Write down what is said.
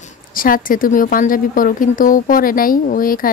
সাজছে, তুমিও পাঞ্জাবি পরো, কিন্তু ও পরে নাই। ও এখানে।